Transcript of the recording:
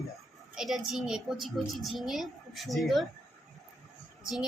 এটা ঝিঙে, কচি কচি ঝিঙে, খুব সুন্দর ঝিঙে।